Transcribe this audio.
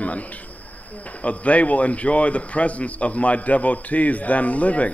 They will enjoy the presence of my devotees then living.